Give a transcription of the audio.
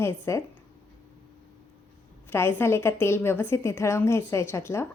घ्यायचे आहेत. फ्राय झाले का तेल व्यवस्थित निथळवून घ्यायचं याच्यातलं.